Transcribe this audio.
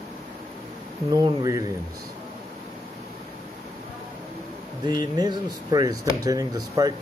Known variants. The nasal sprays containing the spike